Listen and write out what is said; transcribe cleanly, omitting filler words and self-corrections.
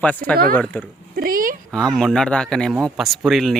పసుపు అయిపోయి కొడుతురు. 3. మొన్నటి దాకానేమో పసుపు రీల్.